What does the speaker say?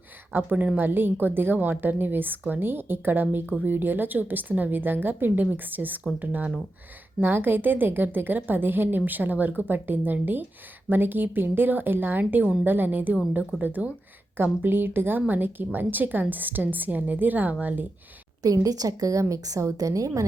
అప్పుడు నేను మళ్ళీ ఇంకొద్దిగా వాటర్ని వేసుకొని ఇక్కడ మీకు వీడియోలో చూపిస్తున్న విధంగా పిండి మిక్స్ చేసుకుంటున్నాను. నాకైతే దగ్గర దగ్గర 15 నిమిషాల వరకు పట్టిందండి. మనకి ఈ పిండిలో ఎలాంటి ఉండలు అనేది ఉండకూడదు. కంప్లీట్గా మనకి మంచి కన్సిస్టెన్సీ అనేది రావాలి. పిండి చక్కగా మిక్స్ అవుతేనే మన